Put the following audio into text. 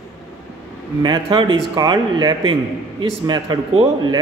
Method is called lapping. इस method को।